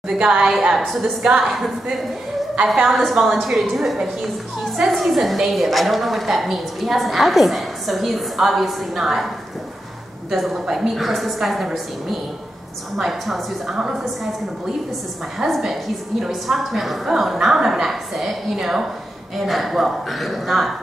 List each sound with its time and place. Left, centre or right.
0.1 s a woman's voice: right
0.5 s a woman's voice: centre
0.8 s a woman's voice: centre
2.6 s a woman's voice: centre
2.9 s a woman's voice: centre
10.3 s a woman's voice: centre
15.3 s a woman's voice: centre